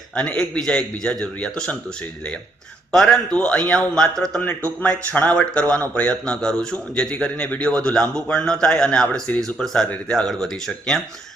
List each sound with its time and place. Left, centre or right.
0.2 s a man's voice: centre
2.9 s a man's voice: centre